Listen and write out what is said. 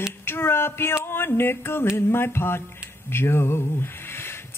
Drop your nickel in my pot, Joe.